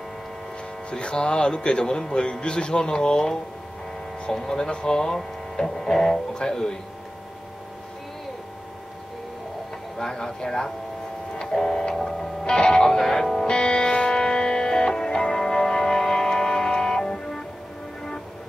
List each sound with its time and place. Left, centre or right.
0.8 s speech: left; by 6.8 s centre
9.9 s speech: centre
11.9 s music: centre
12.5 s speech: left
12.8 s speech: centre
13.5 s music: left